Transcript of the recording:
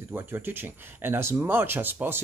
What you're teaching. And as much as possible.